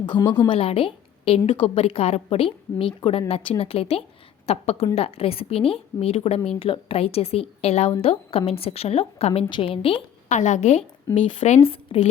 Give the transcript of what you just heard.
ఘుమఘుమలాడే ఎండు కొబ్బరి కారప్పొడి మీకు కూడా నచ్చినట్లయితే తప్పకుండా రెసిపీని మీరు కూడా మీ ఇంట్లో ట్రై చేసి ఎలా ఉందో కమెంట్ సెక్షన్లో కమెంట్ చేయండి. అలాగే మీ ఫ్రెండ్స్,